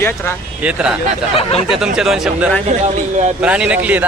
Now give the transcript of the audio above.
येत राहा. अच्छा, तुमचे दोन शब्द. प्राणी नकली आहेत.